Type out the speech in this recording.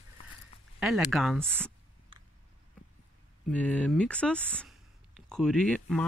Elegans miksas, kurį man.